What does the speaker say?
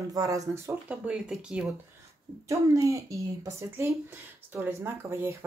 Два разных сорта были, такие вот темные и посветлее. Стоили одинаково, я их